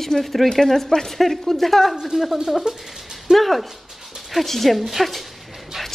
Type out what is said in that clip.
W trójkę na spacerku dawno, no. No chodź, chodź idziemy, chodź. Chodź.